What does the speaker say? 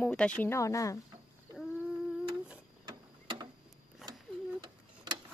Mù ta xin nó nè.